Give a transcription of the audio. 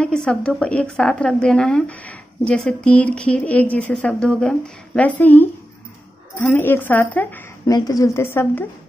कि शब्दों को एक साथ रख देना है, जैसे तीर खीर एक जैसे शब्द हो गए, वैसे ही हमें एक साथ मिलते जुलते शब्द।